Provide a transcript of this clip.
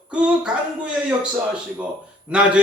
그 간구에 역사하시고 낮에.